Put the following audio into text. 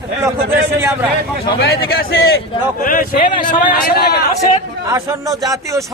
লক্ষ্য করে শুনি আমরা। সবাই এদিকে আসে। সবাই আসেন। আসন্ন জাতীয়।